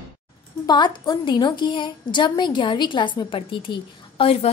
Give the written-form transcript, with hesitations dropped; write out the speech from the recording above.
बात उन दिनों की है जब मैं 11वीं क्लास में पढ़ती थी और वह।